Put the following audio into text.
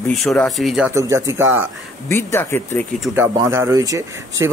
বৃষরাশির জাতক জাতিকা, বিদ্যাক্ষেত্রে কিছুটা বাধা রয়েছে।